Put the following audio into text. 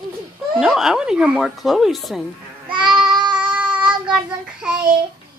No, I want to hear more Chloe sing.